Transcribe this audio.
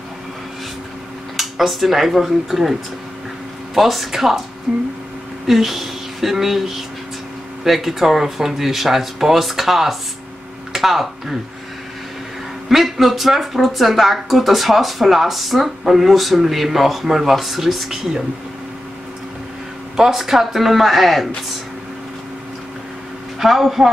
Aus dem einfachen Grund. Postkarten. Ich bin nicht weggekommen von den scheiß Postkarten. Mit nur 12% Akku das Haus verlassen. Man muss im Leben auch mal was riskieren. Postkarte Nummer 1. How.